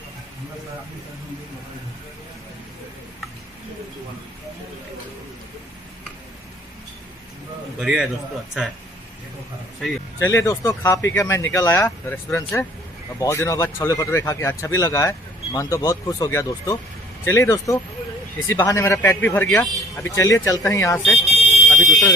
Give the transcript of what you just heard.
बढ़िया है दोस्तों, अच्छा है, सही है। चलिए दोस्तों, खा पी के मैं निकल आया रेस्टोरेंट से। और बहुत दिनों बाद छोले भटूरे खा के अच्छा भी लगा है, मन तो बहुत खुश हो गया दोस्तों। चलिए दोस्तों, इसी बहाने मेरा पेट भी भर गया। अभी चलिए चलते हैं यहाँ से, अभी दूसरे।